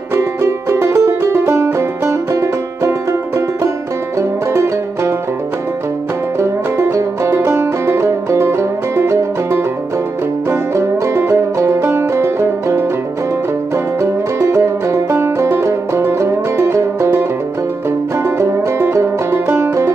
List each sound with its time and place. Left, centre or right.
0.1 s music: right
6.4 s music: right
14.4 s music: right